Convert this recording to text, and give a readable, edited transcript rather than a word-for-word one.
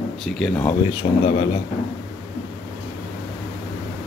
Chicken হবে সন্ধ্যাবেলা।